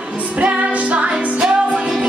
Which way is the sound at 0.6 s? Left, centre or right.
Right.